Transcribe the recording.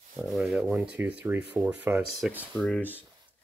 All right, I got 1, 2, 3, 4, 5, 6 screws.